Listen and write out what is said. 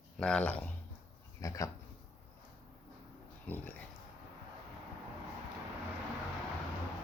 หน้าหลัง นะครับ นี่เลย